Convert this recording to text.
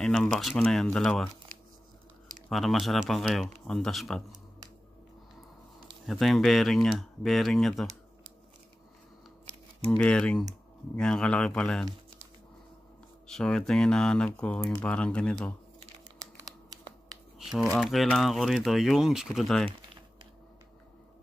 In-unbox ko na yan, dalawa. Para masarapan kayo on the spot. Ito yung bearing niya. Bearing niya to. Yung bearing. Ganyan kalaki pala yan. So ito yung hinahanap ko, yung parang ganito. So ang kailangan ko rito yung screwdriver.